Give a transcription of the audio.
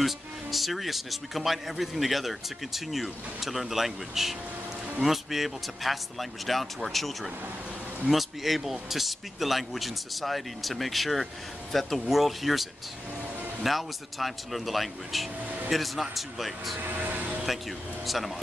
Seriousness, we combine everything together to continue to learn the language. We must be able to pass the language down to our children. We must be able to speak the language in society and to make sure that the world hears it. Now is the time to learn the language. It is not too late. Thank you. Salamat.